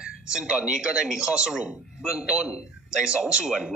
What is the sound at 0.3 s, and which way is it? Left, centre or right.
Speech, centre.